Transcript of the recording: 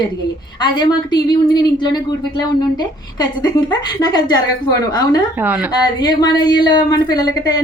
జరిగాయి. అదే మాకు టీవీ ఉండి నేను ఇంట్లోనే గూడుపిట్టలా ఉండుంటే ఖచ్చితంగా నాకు అది జరగకపోను. అవునా? అవును. అది మన పిల్లలకి.